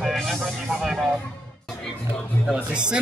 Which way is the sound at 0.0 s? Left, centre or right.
Centre.